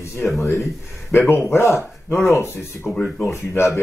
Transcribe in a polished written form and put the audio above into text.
Difficile à mon avis. Mais bon, voilà. Non, non, c'est complètement une aberration.